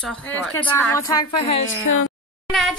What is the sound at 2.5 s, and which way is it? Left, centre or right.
Speech, centre.